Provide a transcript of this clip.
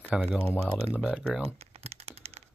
Kind of going wild in the background.